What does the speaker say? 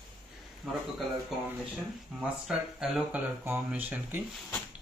మరొక colour combination mustard yellow colour కాంబినేషన్కి.